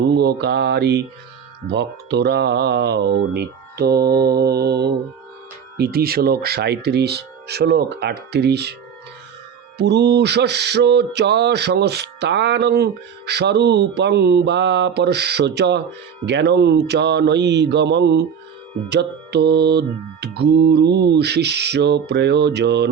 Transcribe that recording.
সঙ্গকারী ভক্তরাও নিত্য। ইতি শ্লোক 37। শ্লোক 38। পুরুষস্য চ সংস্থানং স্বরূপং বা পরস্য চ জ্ঞানং চ নৈগমং যত্তদ্গুরু শিষ্য প্রয়োজন।